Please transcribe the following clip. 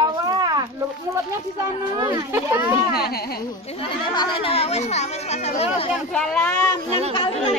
Bawah, mulutnya di sana. Ya. Terus yang dalam 6 kali.